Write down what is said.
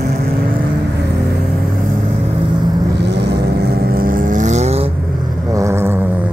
(no speech)